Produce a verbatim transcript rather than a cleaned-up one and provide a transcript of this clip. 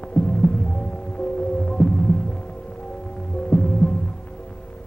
(no speech)